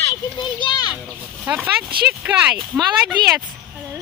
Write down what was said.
Теперь я. А почекай, молодець.